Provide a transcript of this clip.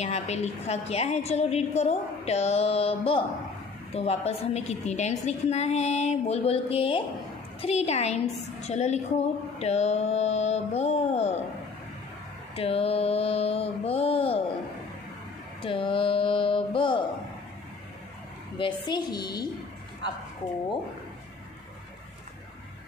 यहाँ पे लिखा क्या है, चलो रीड करो, ट ब। तो वापस हमें कितनी टाइम्स लिखना है बोल बोल के? 3 टाइम्स। चलो लिखो, ट ब ट ब ट ब। वैसे ही आपको।